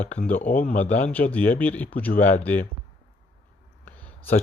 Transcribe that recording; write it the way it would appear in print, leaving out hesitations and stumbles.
Farkında olmadan cadıya bir ipucu verdi.